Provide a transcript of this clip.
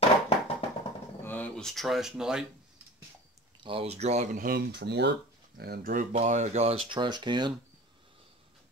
It was trash night. I was driving home from work and drove by a guy's trash can.